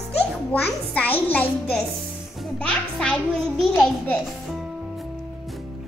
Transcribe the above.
Stick one side like this. The back side will be like this.